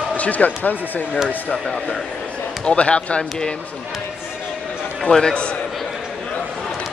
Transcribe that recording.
She's got tons of St. Mary's stuff out there. All the halftime games and clinics.